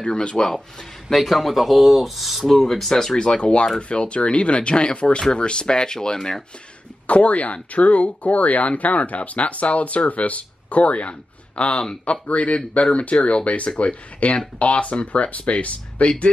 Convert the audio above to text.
Bedroom as well. They come with a whole slew of accessories like a water filter and even a giant Forest River spatula in there. Corian, true Corian countertops, not solid surface, Corian. Upgraded, better material basically, and awesome prep space. They did